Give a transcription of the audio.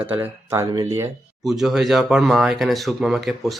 তাহলে তাল মিলিয়ে। পুজো হয়ে যাওয়ার পর মা এখানে সুখ মামাকে প্রসাদ।